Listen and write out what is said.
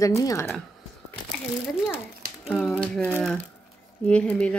नहीं आ रहा। नजर नहीं आ रहा। और ये है मेरा।